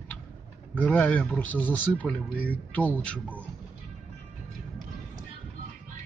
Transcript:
Гравием просто засыпали бы, и то лучше было.